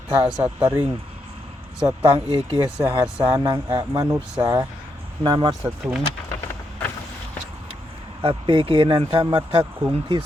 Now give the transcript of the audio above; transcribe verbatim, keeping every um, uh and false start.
ทะสัตตริง สตังเอเกสหัสสานังอะมนุสสา นามัสถุง อเปเกนันทมัทธขุงทิ